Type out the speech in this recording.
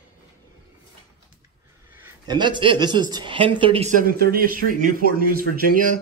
And that's it. This is 1037 30th Street, Newport News, Virginia.